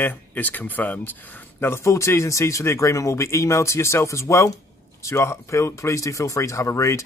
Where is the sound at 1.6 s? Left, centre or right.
Left.